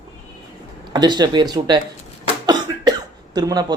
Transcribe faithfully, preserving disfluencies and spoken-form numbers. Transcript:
அதிர்ஷ்ட பெயர் சூட்ட திருமண.